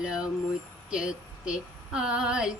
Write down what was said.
Muttathe all.